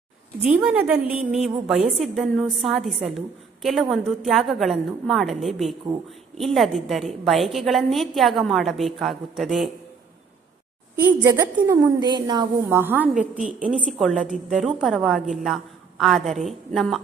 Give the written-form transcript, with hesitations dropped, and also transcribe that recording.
ಜೀವನದಲ್ಲಿ ನೀವು ಬಯಸಿದ್ದನ್ನು ಸಾಧಿಸಲು ಕೆಲವೊಂದು ತ್ಯಾಗಗಳನ್ನು ಮಾಡಲೇಬೇಕು. ಇಲ್ಲದಿದ್ದರೆ ಬಯಕೆಗಳನ್ನೇ ತ್ಯಾಗ ಮಾಡಬೇಕಾಗುತ್ತದೆ. ಈ ಜಗತ್ತಿನ ಮುಂದೆ ನಾವು ಮಹಾನ್ ವ್ಯಕ್ತಿ ಎನಿಸಿಕೊಳ್ಳದಿದ್ದರೂ ಪರವಾಗಿಲ್ಲ, ಆದರೆ ನಮ್ಮ.